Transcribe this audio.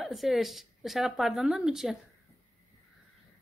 Şarap bardağından mı içiyorsun?